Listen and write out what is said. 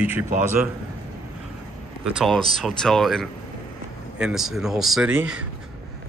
Tree Plaza, the tallest hotel in the whole city.